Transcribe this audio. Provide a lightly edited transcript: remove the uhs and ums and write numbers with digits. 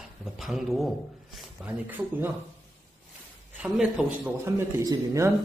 그래서 방도 많이 크고요. 3m 50하고 3m 20이면